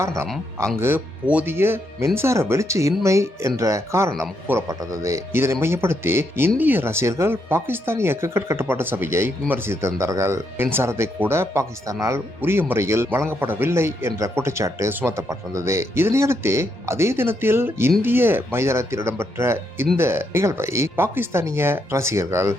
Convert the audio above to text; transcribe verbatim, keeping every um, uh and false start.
காரணம் அங்கு போதிய மின்சார வெளிச்ச இன்மை என்ற காரணம் கூறப்பட்டது. இதனை மையப்படுத்தி இந்திய ரசிகர்கள் பாகிஸ்தானிய கிரிக்கெட் கட்டுப்பாட்டு சபையை விமர்சித்திருந்தார்கள். மின்சாரத்தை கூட பாகிஸ்தானால் உரிய முறையில் வழங்கப்படவில்லை என்ற குற்றச்சாட்டு சுமத்தப்பட்டிருந்தது. இதனையடுத்து அதே தினத்தில் இந்திய மைதானத்தில் இடம்பெற்ற இந்த நிகழ்வை பாகிஸ்தானிய ரசிகர்கள்